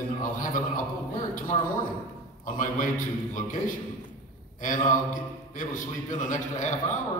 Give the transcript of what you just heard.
I'll have it, I'll wear it tomorrow morning on my way to location, and I'll be able to sleep in an extra half hour.